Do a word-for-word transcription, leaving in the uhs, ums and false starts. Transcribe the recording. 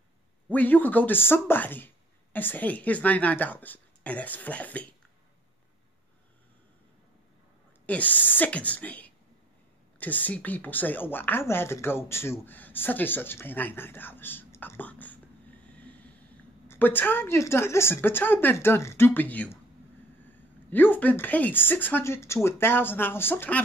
Where you could go to somebody and say, hey, here's ninety-nine dollars, and that's flat fee. It sickens me to see people say, oh, well, I'd rather go to such and such and pay ninety-nine dollars a month. But time you're done, listen, but time they're done duping you, you've been paid six hundred to a thousand dollars, sometimes.